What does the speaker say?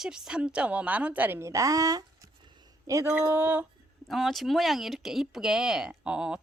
13.5 만원짜리입니다. 얘도 집 모양이 이렇게 이쁘게.